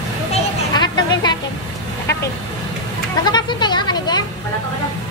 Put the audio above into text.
Hotdog din sa akin. Kape. Magbakasyon kayo, manager? Wala pa, wala.